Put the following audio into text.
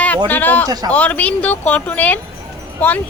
আপনারা অরবিন্দ কটনের।